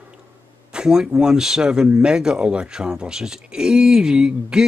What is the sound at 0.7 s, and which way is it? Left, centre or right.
A man's voice, centre.